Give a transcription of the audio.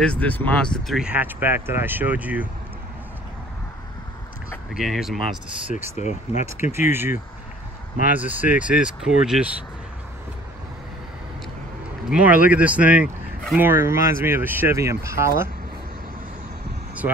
Is this Mazda3 hatchback that I showed you. Again, here's a Mazda 6 though, not to confuse you. Mazda 6 is gorgeous. The more I look at this thing, the more it reminds me of a Chevy Impala. So